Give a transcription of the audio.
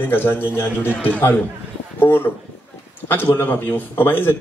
Nga kyanyenyanjulidde. Aliwo. Ono. Anti bonna bamyufu. Omanyi nze.